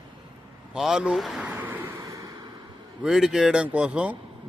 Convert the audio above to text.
పాలు వేడి చేయడం కోసం.